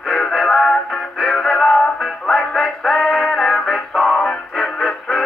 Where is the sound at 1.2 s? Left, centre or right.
Centre.